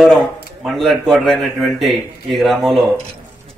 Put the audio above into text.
మండల head quarter అయినటువంటి ఈ గ్రామంలో.